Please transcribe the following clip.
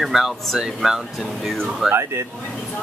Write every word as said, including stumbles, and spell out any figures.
Your mouth say Mountain Dew. Like I did.